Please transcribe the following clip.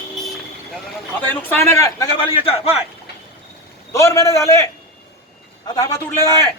आता हे नुकसान आहे काय नगरपालिकेच्या? पाय 2 महिने झाले, आता धाबा तुटलेला आहे.